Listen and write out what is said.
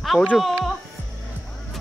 भाउजू।